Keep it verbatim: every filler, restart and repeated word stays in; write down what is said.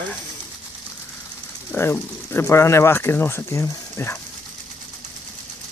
Eh, preparant Vázquez, no sé què. Espera.